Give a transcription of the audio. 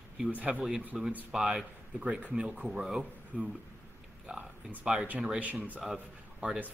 He was heavily influenced by the great Camille Corot, who inspired generations of artists.